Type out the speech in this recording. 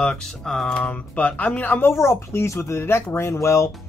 But I mean, I'm overall pleased with it. The deck ran well.